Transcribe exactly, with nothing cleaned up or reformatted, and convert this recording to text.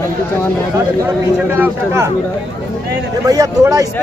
चौहान भाभी जी आ गई हैं और बेचता भी पूरा। भैया थोड़ा इस।